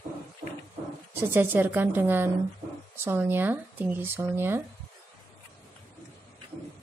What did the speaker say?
Sejajarkan dengan solnya, tinggi solnya.